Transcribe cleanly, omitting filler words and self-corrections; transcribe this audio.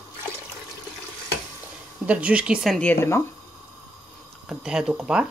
درت جوج كيسان ديال الماء قد هادو كبار.